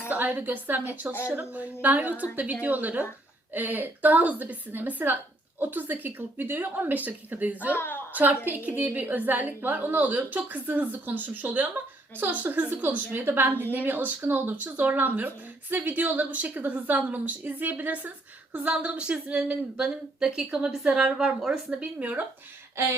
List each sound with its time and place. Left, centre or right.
0.1 s a woman's voice: right
7.8 s a woman's voice: left
8.1 s a woman's voice: right
18.7 s a woman's voice: centre
22.8 s a sound: right